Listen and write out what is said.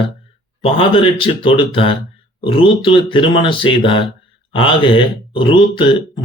பாதரட்சி தொடுத்தார், ரூத்துவை திருமணம் செய்தார். ஆக ரூத்து.